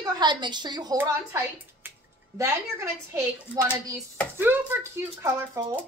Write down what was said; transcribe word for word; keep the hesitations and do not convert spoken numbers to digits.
Go ahead, make sure you hold on tight. Then you're gonna take one of these super cute, colorful